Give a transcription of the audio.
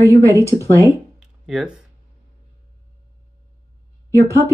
Are you ready to play? Yes. Your puppy.